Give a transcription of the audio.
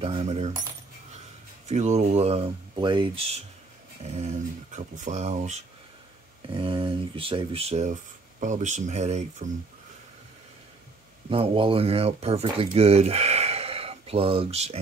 Diameter, a few little blades and a couple of files, and you can save yourself probably some headache from not wallowing out perfectly good plugs.